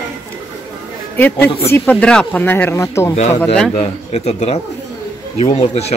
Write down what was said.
Это типа драпа, наверное, тонкого, да? Да. Это драп. Его можно сейчас.